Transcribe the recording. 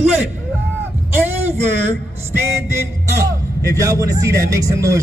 Flip over standing up. If y'all want to see that, make some noise.